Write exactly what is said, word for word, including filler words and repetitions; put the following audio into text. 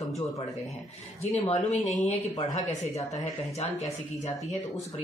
कमजोर पड़ गए हैं, जिन्हें मालूम ही नहीं है कि पढ़ा कैसे जाता है, पहचान कैसे की जाती है, तो उस।